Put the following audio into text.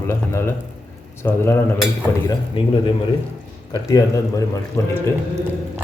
என்னால். ஸோ அதெல்லாம் நான் மெல்ட் பண்ணிக்கிறேன். நீங்களும் இதே மாதிரி கட்டியாக இருந்தால் இந்த மாதிரி மெல்ட் பண்ணிவிட்டு.